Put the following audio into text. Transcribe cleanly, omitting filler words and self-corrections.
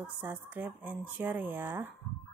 Subscribe and share ya.